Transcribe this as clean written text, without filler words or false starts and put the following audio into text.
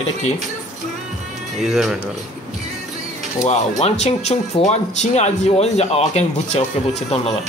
এটা কি? User manual. Wow, Wang Ching Chung Fuan Ching আজ। ওকে, আমি বুঝছি, ওকে বুঝছি, ধন্যবাদ।